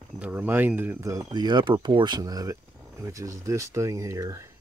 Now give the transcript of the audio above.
The remainder, the upper portion of it, which is this thing here.